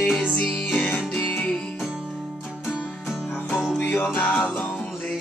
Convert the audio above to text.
Lazy Andy, I hope you're not lonely.